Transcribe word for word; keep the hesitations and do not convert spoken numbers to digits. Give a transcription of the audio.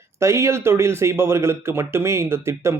தையல் தொழில் செய்பவர்களுக்கு மட்டுமே இந்த திட்டம்.